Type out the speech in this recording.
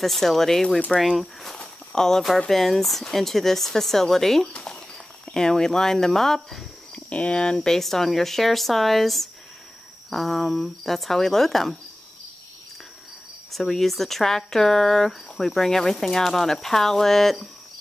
Facility. We bring all of our bins into this facility and we line them up, and based on your share size, that's how we load them. So we use the tractor, we bring everything out on a pallet.